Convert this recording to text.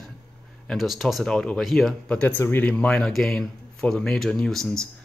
and just toss it out over here. But that's a really minor gain for the major nuisance.